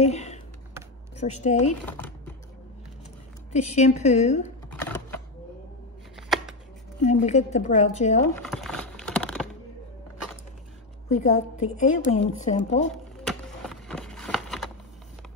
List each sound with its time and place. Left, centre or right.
0.0 s speech: left
3.5 s a woman's voice: left
4.6 s typing: centre
6.1 s shuffling cards: centre
7.0 s a woman's voice: left
8.4 s a sound: centre
11.1 s a woman's voice: left
13.2 s a sound: centre